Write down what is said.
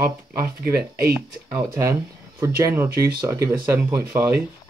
I have to give it 8 out of 10. For general juice, I give it a 7.5.